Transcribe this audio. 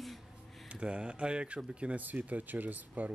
Да. А якщо б кінець світу через пару